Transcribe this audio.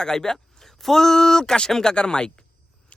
লাগাইবা, ফুল কাশেম কাকার মাইক।